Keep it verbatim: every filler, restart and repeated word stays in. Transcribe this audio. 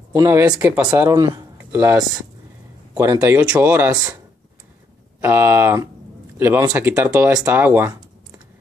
Una vez que pasaron las cuarenta y ocho horas, uh, le vamos a quitar toda esta agua.